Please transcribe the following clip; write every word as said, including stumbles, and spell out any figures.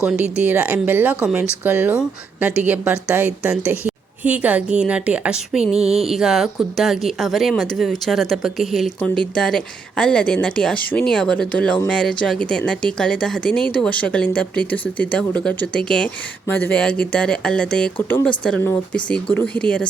ಕೊಂಡಿದ್ದೀರಾ ಎಂಬೆಲ್ಲ ಕಾಮೆಂಟ್ಸ್ಗಳು ನಟಿಗೆ ಬರ್ತಾ ಇತ್ತಂತೆ. ಹೀಗಾಗಿ ನಟಿ ಅಶ್ವಿನಿ ಈಗ ಖುದ್ದಾಗಿ ಅವರೇ ಮದುವೆ ವಿಚಾರದ ಬಗ್ಗೆ ಹೇಳಿಕೊಂಡಿದ್ದಾರೆ. ಅಲ್ಲದೆ ನಟಿ ಅಶ್ವಿನಿ ಅವರದ್ದು ಲವ್ ಮ್ಯಾರೇಜ್ ಆಗಿದೆ. ನಟಿ ಕಳೆದ ಹದಿನೈದು ವರ್ಷಗಳಿಂದ ಪ್ರೀತಿಸುತ್ತಿದ್ದ ಹುಡುಗ ಜೊತೆಗೆ ಮದುವೆಯಾಗಿದ್ದಾರೆ. ಅಲ್ಲದೆ ಕುಟುಂಬಸ್ಥರನ್ನು ಒಪ್ಪಿಸಿ ಗುರು ಹಿರಿಯರ.